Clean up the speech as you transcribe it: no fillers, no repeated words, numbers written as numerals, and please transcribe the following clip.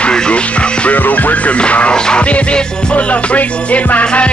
Niggas better recognize. This full of bricks in my hand.